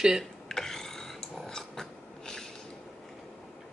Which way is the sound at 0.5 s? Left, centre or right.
Centre.